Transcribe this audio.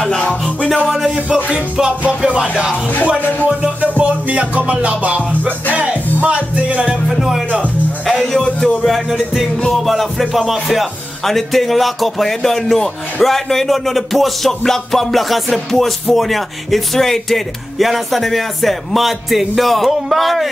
We don't want no hypocrite pop up your mother. Boy, don't know nothing about me, I come a lobber. Hey, mad thing, you know, them for know, you know. Hey, YouTube, right now the thing global, a Flippa Mafia. And the thing lock up and you don't know. Right now, you don't know the post up black pan black and see the post phone, yeah. It's rated. You understand me? I say, mad thing, though. Boom, bang.